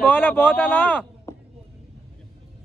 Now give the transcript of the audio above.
Ball है बहुत आला।